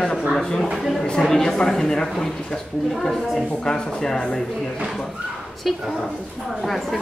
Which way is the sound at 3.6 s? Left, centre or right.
Centre.